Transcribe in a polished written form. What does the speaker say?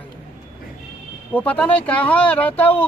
वो पता नहीं कहाँ रहता है वो।